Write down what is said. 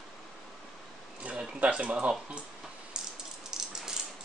Chúng ta sẽ mở hộp.